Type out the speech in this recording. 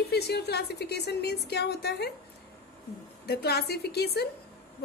Artificial classification means क्या होता है? The classification.